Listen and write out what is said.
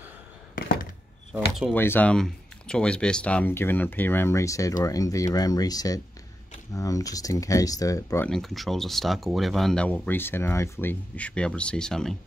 So it's always best giving a PRAM reset or an NVRAM reset, just in case the brightening controls are stuck or whatever, and that will reset and hopefully you should be able to see something.